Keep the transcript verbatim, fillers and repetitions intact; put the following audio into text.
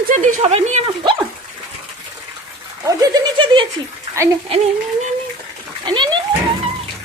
নিচে দিই, সবাই নিয়ে নাও। ও, ও যদি নিচে দিয়েছি। এনে এনে এনে এনে এনে এনে এনে।